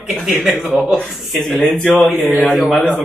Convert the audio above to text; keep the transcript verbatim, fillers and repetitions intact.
Que tiene dos. Que silencio, que animales.